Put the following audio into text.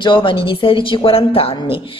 Giovani di 16-40 anni.